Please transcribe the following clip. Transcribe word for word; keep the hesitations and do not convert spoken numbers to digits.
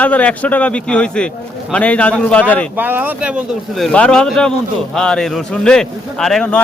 হাজার একশো টাকা বিক্রি হয়েছে মানে এই নাজিরপুর বাজারে। বারো হাজার টাকা পর্যন্ত উঠছিল। বারো হাজার টাকা পর্যন্ত। আরে রসুন রে, আর এখন নয়।